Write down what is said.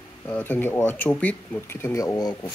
Thương hiệu Tropis, một cái thương hiệu của.